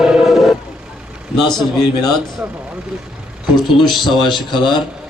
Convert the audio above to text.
Nasıl bir milat? Kurtuluş Savaşı kadar.